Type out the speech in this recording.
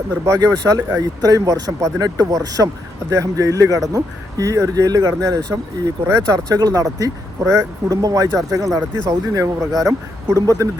നിർഭാഗ്യവശാൽ ഇത്രയും വർഷം 18 വർഷം അദ്ദേഹം ജയിലിൽ കടന്നു. ഈ ഒരു ജയിലിൽ കടന്നതിന് ശേഷം ഈ കുറേ ചർച്ചകൾ നടത്തി, കുറേ കുടുംബമായി ചർച്ചകൾ നടത്തി സൗദി നിയമപ്രകാരം കുടുംബത്തിന്